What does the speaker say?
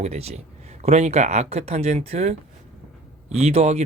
되지. 그러니까 아크탄젠트 2 더하기.